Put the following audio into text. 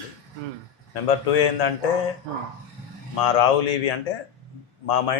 Number 2 ఏంటంటే మా రాహుల్ ఈవి అంటే మా మైండ్.